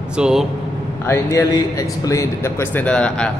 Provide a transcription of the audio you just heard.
So I nearly explained the question that I